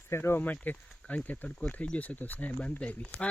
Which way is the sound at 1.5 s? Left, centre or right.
Centre.